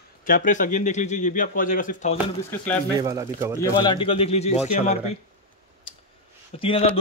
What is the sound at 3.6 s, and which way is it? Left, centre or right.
Speech, centre.